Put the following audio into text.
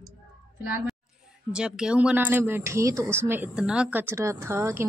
फिलहाल जब गेहूं बनाने बैठी तो उसमें इतना कचरा था कि।